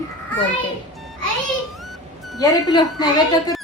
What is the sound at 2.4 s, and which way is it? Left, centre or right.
Speech, centre.